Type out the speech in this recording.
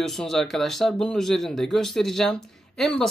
Biliyorsunuz arkadaşlar. Bunun üzerinde göstereceğim. En basit.